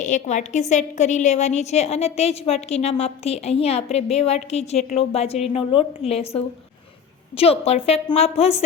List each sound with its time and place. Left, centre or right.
0.0 s a woman's voice: left